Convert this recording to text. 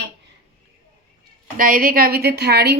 Direct આવી રીતે થાળી.